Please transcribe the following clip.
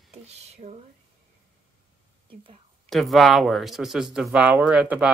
Destroy. Devour. Devour. So it says devour at the bottom.